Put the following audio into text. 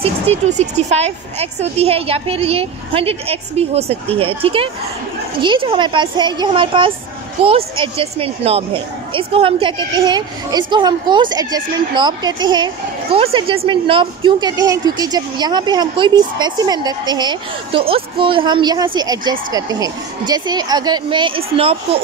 60 to 65x होती है या फिर ये 100x भी हो सकती है, ठीक है। ये जो हमारे पास है, ये हमारे पास course adjustment knob है। इसको हम क्या कहते हैं? इसको हम course adjustment knob कहते हैं। Course adjustment knob क्यों कहते हैं? क्योंकि जब यहाँ पे हम कोई भी स्पेसिमेन रखते हैं तो उसको हम यहाँ से एडजस्ट करते हैं। जैसे अगर मैं इस नॉब को